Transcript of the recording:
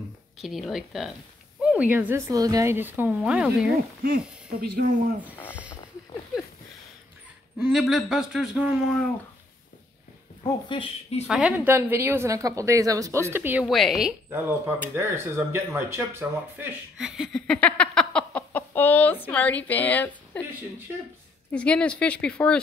Kitty like that. Oh, we got this little guy just going wild here. Oh, puppy's gone wild. Niblet Buster's gone wild. Oh, fish. He's I haven't done videos in a couple days. I was supposed to be away. That little puppy there says, I'm getting my chips. I want fish. Oh, smarty pants. Fish and chips. He's getting his fish before his